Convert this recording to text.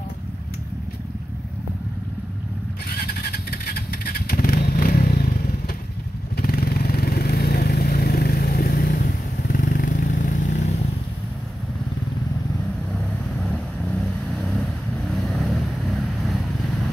(no speech)